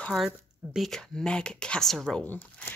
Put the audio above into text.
Carb Big Mac Casserole.